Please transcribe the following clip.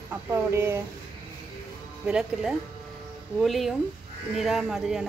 அப்பாவுடைய விளக்கில் ஒளியும் நிலா மாதிரியான.